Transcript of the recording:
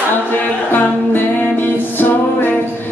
어젯밤 내 미소에.